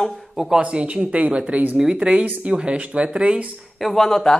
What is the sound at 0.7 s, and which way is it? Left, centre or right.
Speech, right.